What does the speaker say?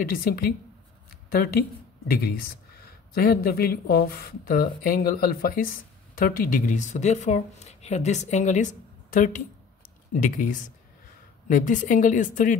It is simply 30 degrees. So here the value of the angle alpha is 30 degrees. So therefore here this angle is 30 degrees. Now if this angle is 30